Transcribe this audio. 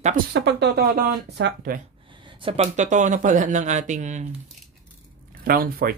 Tapos sa pagtotono pala ng ating round 4.